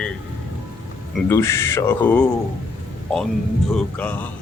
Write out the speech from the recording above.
দুঃসহ অন্ধকার।